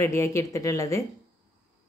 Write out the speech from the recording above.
റെഡിയാക്കി എടുത്തിട്ടുള്ളത്.